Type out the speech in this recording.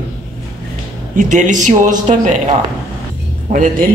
E delicioso também, ó. Olha, delícia.